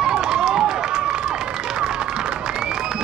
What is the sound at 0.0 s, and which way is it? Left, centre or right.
Run, centre.